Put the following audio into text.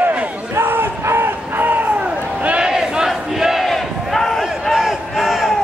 Ez, ez, ez! Ez zazpi ez! Ez, ez, ez!